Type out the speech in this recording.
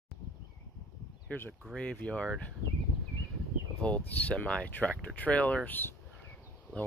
Here's a graveyard of old semi-tractor trailers. Lo